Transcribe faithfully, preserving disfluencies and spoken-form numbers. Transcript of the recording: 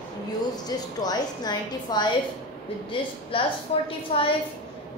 Use this twice, ninety-five with this plus forty-five.